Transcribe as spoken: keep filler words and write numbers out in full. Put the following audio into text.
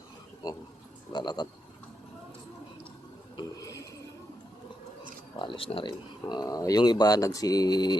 Oh, lalakad. Mm. Palis na rin. Ah, yung iba nagsi.